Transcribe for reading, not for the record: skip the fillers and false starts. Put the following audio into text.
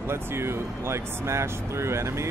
Lets you, like, smash through enemies.